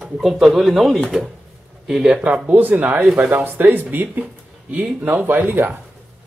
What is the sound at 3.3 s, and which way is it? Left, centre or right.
Speech, right.